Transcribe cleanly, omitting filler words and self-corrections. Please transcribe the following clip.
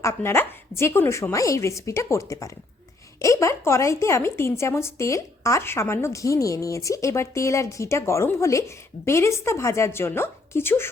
আপনারা যে কোনো সময় এই রেসিপিটা করতে পারেন। এইবার কড়াইতে আমি 3 চামচ তেল আর সামান্য ঘি নিয়ে নিয়েছি। এবার তেল আর ঘিটা গরম হলে বেরেস্তা ভাজার জন্য কিছু